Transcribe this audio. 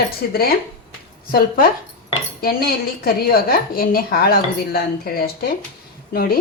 ಲಟ್ಸಿದ್ರೆ ಸ್ವಲ್ಪ ಎಣ್ಣೆಯಲ್ಲಿ ಕರಿಯುವಾಗ ಎಣ್ಣೆ ಹಾಳಾಗೋದಿಲ್ಲ ಅಂಥೇಳಿ ಅಷ್ಟೇ ನೋಡಿ.